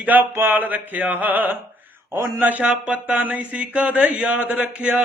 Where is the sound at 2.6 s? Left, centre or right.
Centre.